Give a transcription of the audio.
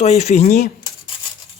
Тої фігні.